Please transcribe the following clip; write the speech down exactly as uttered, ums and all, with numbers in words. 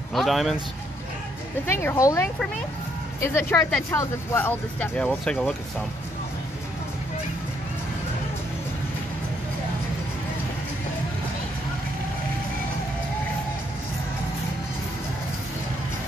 No diamonds? The thing you're holding for me is a chart that tells us what all the stuff Yeah, we'll take a look at some.